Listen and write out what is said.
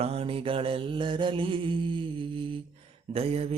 ಪ್ರಾಣಿಗಳೆಲ್ಲರಲಿ ದಯವೇ.